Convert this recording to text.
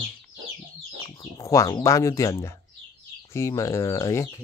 Khoảng bao nhiêu tiền nhỉ? Khi mà ấy.